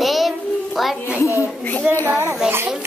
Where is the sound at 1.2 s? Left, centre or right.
Left.